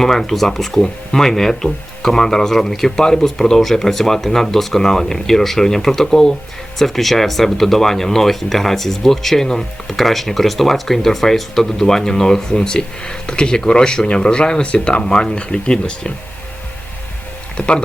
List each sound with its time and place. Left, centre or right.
0.0 s speech: centre
17.6 s speech: centre